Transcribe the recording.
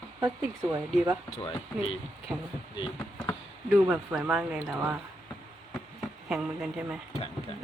พลาสติกสวยดีปะ สวย นี่ ดี แข็ง ดี ดูแบบสวยมากเลยแต่ว่า แข็งเหมือนกันใช่ไหม แข็งแข็ง